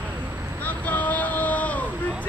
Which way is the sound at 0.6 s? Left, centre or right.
Left.